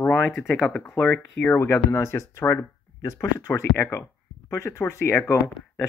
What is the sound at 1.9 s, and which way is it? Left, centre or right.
Speech, left.